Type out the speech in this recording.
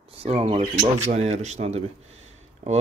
سلام علیکم. باو زانیارشتان دەبێ. ئەوە.